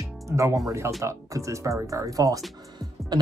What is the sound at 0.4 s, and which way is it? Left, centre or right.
Speech, right.